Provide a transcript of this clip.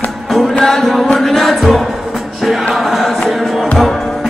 ولادو وبناتو شعارها سلم وحب.